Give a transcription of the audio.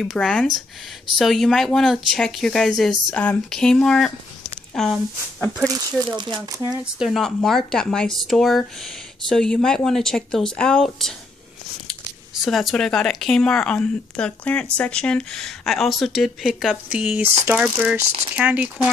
Brands. So you might want to check your guys' Kmart. I'm pretty sure they'll be on clearance. They're not marked at my store, so you might want to check those out. So that's what I got at Kmart on the clearance section. I also did pick up the Starburst candy corn.